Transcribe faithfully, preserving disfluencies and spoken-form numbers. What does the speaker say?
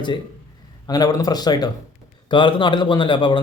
അങ്ങനെ അവിടെ നിന്ന് ഫ്രഷ് ആയിട്ടോ. കാലത്ത് നാട്ടിൽ നിന്ന് പോകുന്നല്ലേ, അപ്പോൾ അവിടെ.